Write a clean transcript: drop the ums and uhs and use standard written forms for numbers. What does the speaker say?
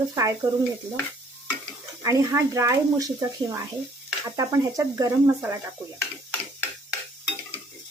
Fry करून घेतलं आणि हा ड्राय मुशीचा खिमा आहे. आता आपण ह्याच्यात गरम मसाला टाकूया.